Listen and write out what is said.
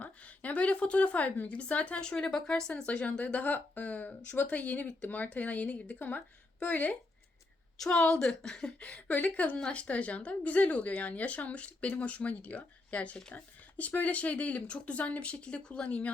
Yani böyle fotoğraf albümü gibi. Zaten şöyle bakarsanız ajandaya daha Şubat ayı yeni bitti. Mart ayına yeni girdik ama böyle çoğaldı. Böyle kalınlaştı ajanda. Güzel oluyor yani. Yaşanmışlık benim hoşuma gidiyor gerçekten. Hiç böyle şey değilim. Çok düzenli bir şekilde kullanayım.